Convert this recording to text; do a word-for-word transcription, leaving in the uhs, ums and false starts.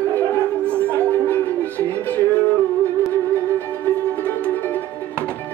真珠。